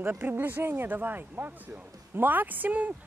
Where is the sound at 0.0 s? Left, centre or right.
Right.